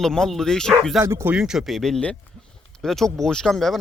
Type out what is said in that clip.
Mallı değişik güzel bir koyun köpeği belli. Bir de çok boğuşkan bir hayvan.